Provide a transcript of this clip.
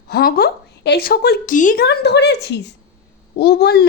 হ্যাঁ গো, এই সকল কি গান ধরেছিস? ও বলল।